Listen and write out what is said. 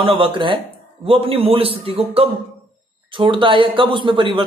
वक्र है वो अपनी मूल स्थिति को कब छोड़ता है या कब उसमें परिवर्तन।